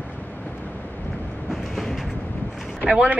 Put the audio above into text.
I want to